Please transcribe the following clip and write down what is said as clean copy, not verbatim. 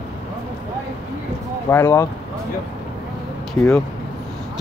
Ride along? Yep. Cute.